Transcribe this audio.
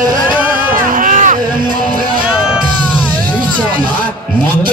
ముద్దు.